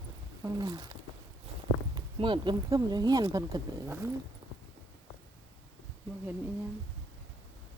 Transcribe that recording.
เบิ่งน่ะ มืดครึ้มๆ อยู่เฮือนเพิ่นก็เลย บ่เห็นอีหยัง